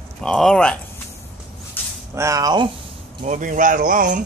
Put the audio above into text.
All right. Now, moving right along.